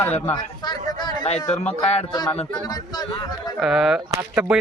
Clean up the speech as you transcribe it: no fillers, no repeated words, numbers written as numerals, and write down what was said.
लागल्यात ना, नाहीतर मग काय अडचण नाही नंतर मग. आत्ता बैल.